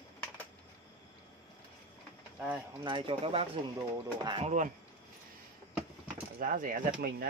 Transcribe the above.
Đây, hôm nay cho các bác dùng đồ hãng luôn. Giá rẻ giật mình đấy.